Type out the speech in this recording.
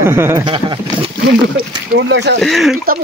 Doon lang sa... Kita mo.